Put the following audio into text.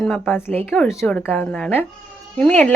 മപ്പാസിലേക്ക് ഒഴിച്ചു കൊടുക്കാവുന്നതാണ്. ഇനി